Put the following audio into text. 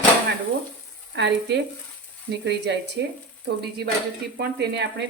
હાંડવો આ રીતે નીકળી જાય છે. તો બીજી બાજુથી પણ તેને આપણે